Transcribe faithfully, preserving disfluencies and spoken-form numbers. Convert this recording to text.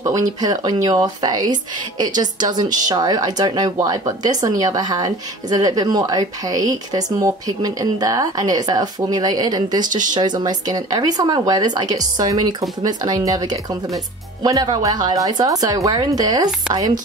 But when you put it on your face, it just doesn't show. I don't know why, but this on the other hand is a little bit more opaque. There's more pigment in there and it's better formulated, and this just shows on my skin. And every time I wear this, I get so many compliments, and I never get compliments whenever I wear highlighter. So wearing this, I am